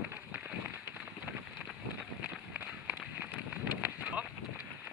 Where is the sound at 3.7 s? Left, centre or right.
Right.